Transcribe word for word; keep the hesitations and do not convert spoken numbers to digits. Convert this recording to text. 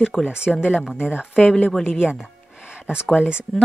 Circulación de la moneda feble boliviana, las cuales no.